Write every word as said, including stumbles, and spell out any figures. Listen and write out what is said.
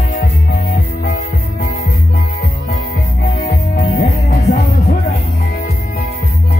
Viene sabrosura.